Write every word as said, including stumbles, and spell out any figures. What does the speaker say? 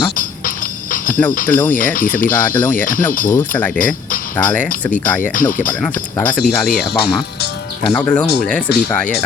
နော်အနှုတ်တစ်လုံးရဲ့ဒီစပီကာတစ်လုံးရဲ့အနှုတ်ကိုဆက်လိုက်တယ်ဒါလည်းစပီကာရဲ့အနှုတ်ဖြစ်ပါတယ်နော်ဒါကစပီကာလေးရဲ့အပေါင်းပါ။ဒါနောက်တစ်လုံးကိုလည်းစပီကာရဲ့